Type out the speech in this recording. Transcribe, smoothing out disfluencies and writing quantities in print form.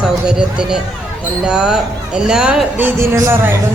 സൗകര്യത്തിന് എല്ലാ രീതിയിലുള്ള റൈഡും.